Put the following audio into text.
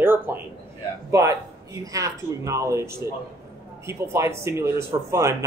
airplane. Yeah. But you have to acknowledge that people fly the simulators for fun,